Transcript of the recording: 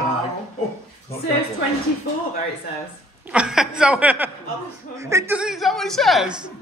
Serve 24, there it says. Is that what it doesn't, is that what it says?